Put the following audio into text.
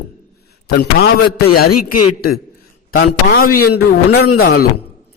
தன் பாவத்தை அறிக்கையிட்டு தான் பாவி என்று உணர்ந்தாலும்.